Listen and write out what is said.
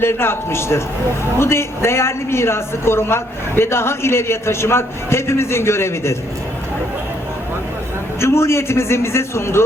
Atmıştır. Bu değerli mirası korumak ve daha ileriye taşımak hepimizin görevidir. Cumhuriyetimizin bize sunduğu